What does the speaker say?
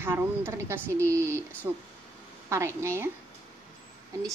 Harum ntar dikasih di sup parenya ya. Dan di